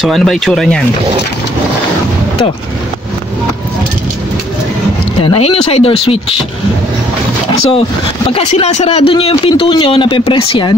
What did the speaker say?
So ano ba itsura niyan? Ito. Yan, ayun yung side door switch. So, pagka sinasarado nyo yung pinto nyo, nape-press yan.